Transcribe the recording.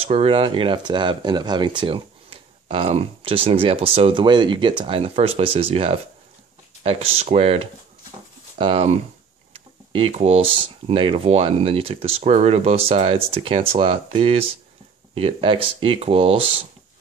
Square root on it, you're going to have to end up having 2. Just an example. So the way that you get to I in the first place is you have x squared equals negative 1, and then you take the square root of both sides to cancel out these. You get x equals